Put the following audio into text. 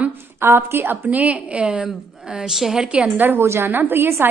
आपके अपने शहर के अंदर हो जाना, तो ये सारी।